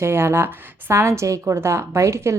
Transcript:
చేయాలా, స్నానం చేయకూడదా, బయటికి వెళ్ళి.